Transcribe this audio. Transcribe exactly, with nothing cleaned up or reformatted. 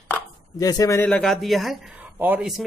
जैसे मैंने लगा दिया है और इसमें।